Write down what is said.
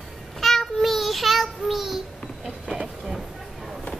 Help me, help me. Eske, eske.